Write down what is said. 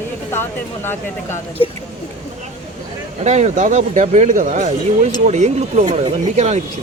మీకు తాతేమో, నాకైతే కాదండి. అంటే ఆయన దాదాపు 70 ఏళ్ళు కదా, ఈ వయసులో కూడా యంగ్ లుక్లో ఉన్నాడు కదా, మీకు ఎలా అనిపించింది?